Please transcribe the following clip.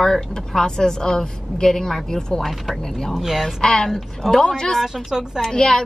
The process of getting my beautiful wife pregnant, y'all. Yes. And don't just, I'm so excited. Yeah,